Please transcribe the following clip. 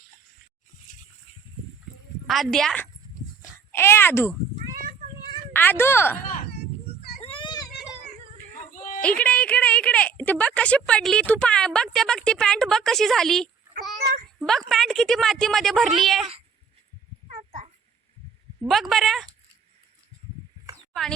आद्या, ए आदू, आदू, इकडे इकडे इकडे. ते बघ कशी पडली तू. बघ ते, बघ ती पॅन्ट बघ कशी झाली. बघ पॅन्ट किती मातीमध्ये भरली आहे. बघ बरं. पाणी.